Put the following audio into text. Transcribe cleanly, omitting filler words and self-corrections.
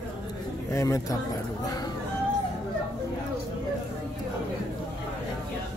Men tab pa nou an.